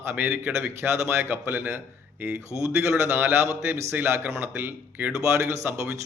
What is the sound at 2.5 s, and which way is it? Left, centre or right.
Speech, right.